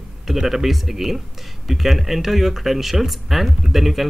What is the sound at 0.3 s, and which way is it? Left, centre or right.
Speech, centre.